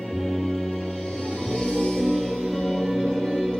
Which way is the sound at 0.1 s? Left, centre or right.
Centre.